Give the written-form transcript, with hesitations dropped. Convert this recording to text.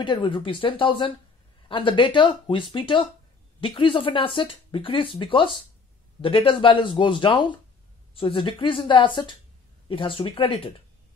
With rupees 10,000, and the debtor, who is Peter, decrease of an asset, decrease because the debtor's balance goes down, so it's a decrease in the asset, it has to be credited.